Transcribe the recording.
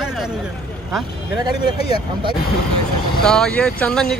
हाँ? मेरा गाड़ी में रखा ही है हम। तो ये चंदन जी।